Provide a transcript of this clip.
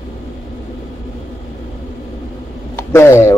There.